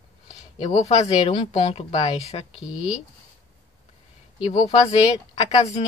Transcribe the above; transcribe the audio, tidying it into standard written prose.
Eu vou fazer um ponto baixo aqui e vou fazer a casinha.